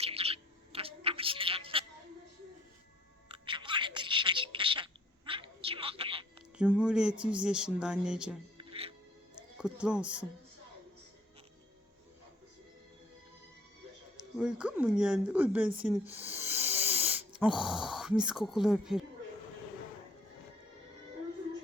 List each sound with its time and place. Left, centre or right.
0.0 s bird: centre
3.2 s a sound: centre
6.6 s speech: centre
8.5 s music: centre
9.6 s speech: centre
14.2 s speech: centre